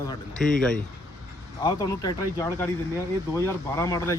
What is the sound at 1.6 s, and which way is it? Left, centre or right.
Speech, centre.